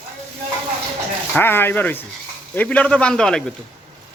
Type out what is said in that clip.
হ্যাঁ হ্যাঁ, এবার হয়েছে। এই পিলারও তো বান দেওয়া লাগবে তো।